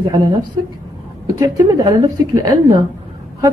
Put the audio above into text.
على نفسك وتعتمد على نفسك، لأن.